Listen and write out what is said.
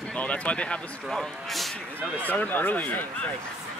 Oh, that's why they have the strong. No, they start them early.